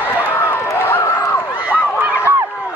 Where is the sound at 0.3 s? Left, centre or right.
Left.